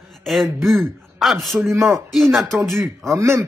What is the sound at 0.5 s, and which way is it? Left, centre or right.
Speech, right.